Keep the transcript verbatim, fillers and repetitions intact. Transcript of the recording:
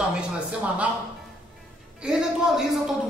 Geralmente ela é semanal, ele atualiza todo.